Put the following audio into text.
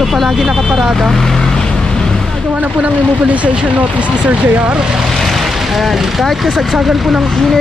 Palagi nakaparada. Nagawa na po ng immobilization notice ni Sir JR. Ayan, kahit kasagsagan po ng init.